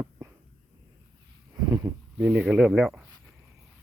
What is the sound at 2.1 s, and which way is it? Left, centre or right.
Speech, centre.